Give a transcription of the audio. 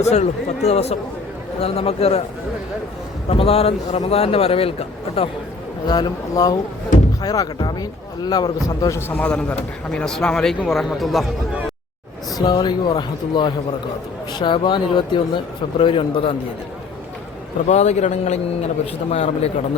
ദിവസമേ ഉള്ളൂ, 10 ദിവസം. എന്നാലും നമുക്ക് റമദാനെ വരവേൽക്കാം കേട്ടോ. ഏതായാലും അള്ളാഹു ഖൈറാക്കട്ടെ. ആമീൻ. എല്ലാവർക്കും സന്തോഷം സമാധാനം തരട്ടെ. ആമീൻ. അസ്സലാമു അലൈക്കും വറഹ്മത്തുള്ളാഹി. അസ്സലാമു അലൈക്കും വറഹ്മത്തുള്ളാഹി വബറകാതുഹു. ഷഅബാൻ 21 ഫെബ്രുവരി 9-ാം തീയതി പ്രഭാത കിരണങ്ങളിങ്ങനെ പരിശുദ്ധമായ ഹറമിലേക്ക് കടന്നു.